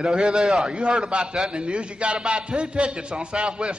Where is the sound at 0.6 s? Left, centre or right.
Right.